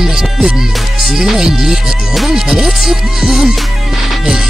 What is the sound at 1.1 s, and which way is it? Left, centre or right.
Speech, centre.